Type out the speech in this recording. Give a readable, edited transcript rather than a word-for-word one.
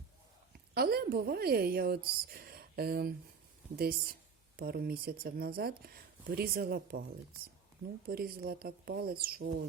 Але буває, я от десь пару місяців назад порізала палець. Ну, порізала так палець, що